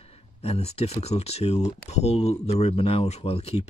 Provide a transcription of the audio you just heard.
And it's difficult to pull the ribbon out while keeping